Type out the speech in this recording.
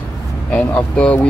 And after we